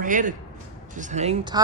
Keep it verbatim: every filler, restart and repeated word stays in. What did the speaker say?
We're headed. Just hang tight.